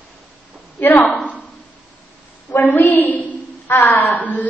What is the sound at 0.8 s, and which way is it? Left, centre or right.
Speech, left.